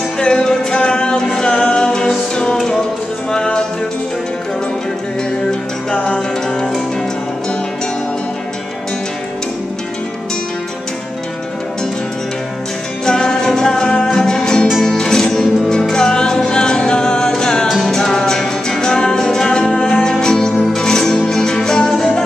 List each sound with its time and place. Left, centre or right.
0.2 s music: centre
5.5 s music: centre
13.0 s music: centre
17.6 s music: centre